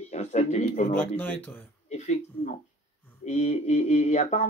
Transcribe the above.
Un satellite en orbite. Black Knight, ouais. Effectivement. Et apparemment,